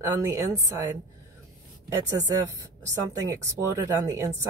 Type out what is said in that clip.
On the inside, it's as if something exploded on the inside.